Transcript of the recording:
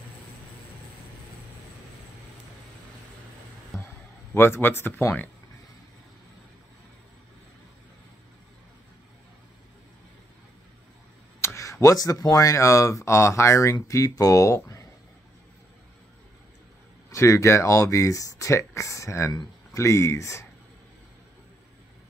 What's the point? What's the point of hiring people to get all these ticks and fleas?